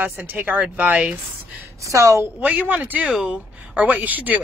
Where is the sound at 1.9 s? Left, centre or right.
Right.